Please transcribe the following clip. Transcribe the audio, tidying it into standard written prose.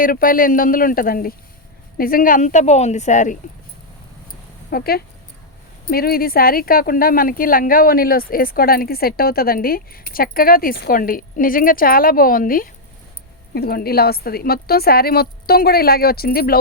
రూపాయలు 800 ఉంటుందండి. నిజంగా అంత బాగుంది శారీ. ఓకే, మీరు ఇది శారీ కాకుండా మనకి లంగా ఓణీలో వేసుకోవడానికి సెట్ అవుతుందండి. చక్కగా తీసుకోండి, నిజంగా చాలా బాగుంది. ఇదిగోండి, ఇలా వస్తుంది మొత్తం శారీ మొత్తం కూడా ఇలాగే వచ్చింది.